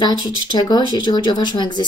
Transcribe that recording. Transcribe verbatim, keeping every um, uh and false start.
Stracić czegoś, jeśli chodzi o Waszą egzystencję.